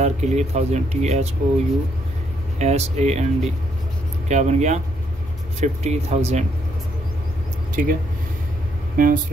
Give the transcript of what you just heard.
के लिए 1000, THOUSAND, क्या बन गया 50,000। ठीक है, मैं उस।